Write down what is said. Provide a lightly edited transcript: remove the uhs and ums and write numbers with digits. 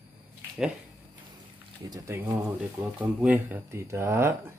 Okey. Kita tengok dia keluarkan buih ke tidak.